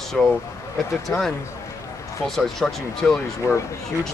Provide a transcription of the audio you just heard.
So at the time, full-size trucks and utilities were huge.